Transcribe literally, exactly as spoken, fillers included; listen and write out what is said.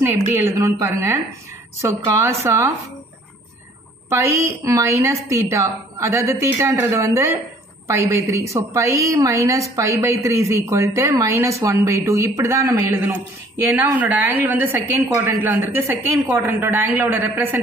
எப்படி எழுதணும்னு பாருங்க. So cos of pi minus theta, அதாவது தீட்டான்றது வந்து pi by three. So pi minus pi by three is equal to minus one by two. இப்படி தான் நம்ம எழுதணும். ஏன்னா உன்னோட ஆங்கிள் வந்து செகண்ட் குவாட்ரண்ட்ல வந்திருக்கு. Second குவாட்ரண்ட்டோட ஆங்கிளோட represent.